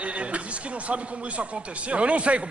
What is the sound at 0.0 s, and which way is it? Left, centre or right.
Speech, right.